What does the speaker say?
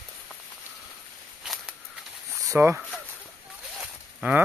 Só. Hã?